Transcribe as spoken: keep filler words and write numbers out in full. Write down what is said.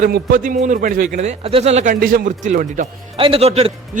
മുപ്പത്തി മൂന്ന് റുപ്യാണ് ചോദിക്കുന്നത്. അത്യാവശ്യം നല്ല കണ്ടീഷൻ, വൃത്തിയുള്ള വണ്ടി കേട്ടോ. അതിന്റെ തൊട്ടടുത്ത്.